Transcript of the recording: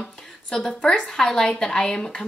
So the first highlight that I am